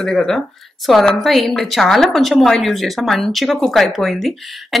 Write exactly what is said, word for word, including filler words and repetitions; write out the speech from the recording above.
కదా, సో అదంతా ఏం లేదు, చాలా కొంచెం ఆయిల్ యూజ్ చేసాం, మంచిగా కుక్ అయిపోయింది. అండ్.